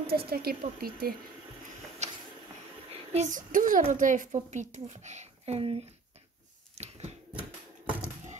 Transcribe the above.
Też takie popity. Jest dużo rodzajów popitów.